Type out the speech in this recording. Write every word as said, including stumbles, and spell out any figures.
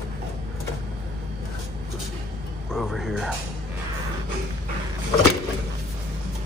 Over here.